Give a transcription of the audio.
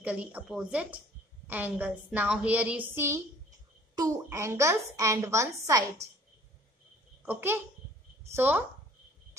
Opposite angles. Now here you see two angles and one side. Okay, so